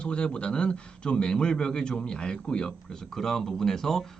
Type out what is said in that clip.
소재보다는 좀 매물벽이 좀 얇고요. 그래서 그러한 부분에서